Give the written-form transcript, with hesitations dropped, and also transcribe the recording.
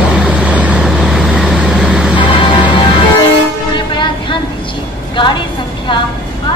कृपया ध्यान दीजिए, गाड़ी संख्या।